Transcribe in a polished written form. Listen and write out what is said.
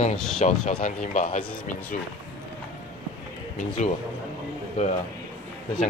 那种小小餐厅吧，还是民宿？民宿啊？对啊，在香。